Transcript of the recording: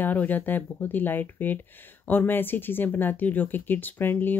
तैयार हो जाता है, बहुत ही लाइट वेट। और मैं ऐसी चीज़ें बनाती हूँ जो कि किड्स फ्रेंडली।